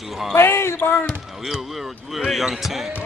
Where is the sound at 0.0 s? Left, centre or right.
Centre.